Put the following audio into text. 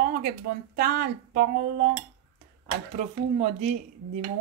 Oh, che bontà il pollo al profumo di limone.